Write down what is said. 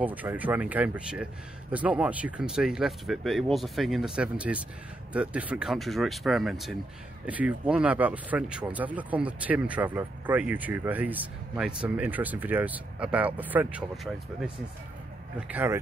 Hovertrain, which ran in Cambridgeshire. There's not much you can see left of it, but it was a thing in the 70s that different countries were experimenting. If you want to know about the French ones, have a look on the Tim Traveller, great YouTuber. He's made some interesting videos about the French hovertrains, but this is the carriage.